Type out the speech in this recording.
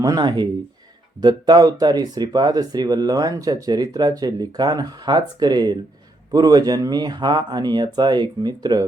आहे. दत्तावतारी श्रीपाद श्रीवल्लभांच्या चरित्राचे लिखाण हाच करेल. पूर्वजन्मी हा आणि याचा एक मित्र.